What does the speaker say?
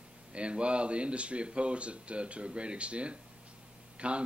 And while the industry opposed it to a great extent, Congress